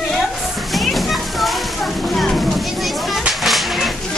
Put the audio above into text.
Where's the phone book though? Is this